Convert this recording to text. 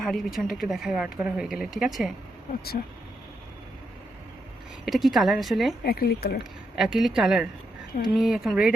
হাড়ির পিছনটা একটু দেখায় আর্ট করা হয়ে গেলে, ঠিক আছে? আচ্ছা। এটা কি কালার আসলে? Acrylic colour. Acrylic colour. তুমি এখন রেড।